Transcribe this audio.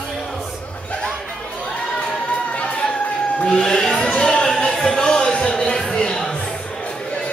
Ladies and gentlemen, make some noise and gracias.